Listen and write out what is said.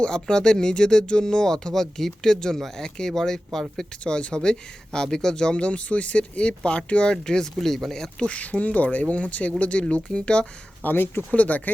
আপনাদের নিজেদের জন্য অথবা গিফটের জন্য একেবারে পারফেক্ট চয়েস হবে, because জমজম সুইসের এই পার্টি ওয়্যার ড্রেসগুলি মানে এত সুন্দর এবং হচ্ছে এগুলো যে লুকিংটা আমি একটু খুলে দেখাই।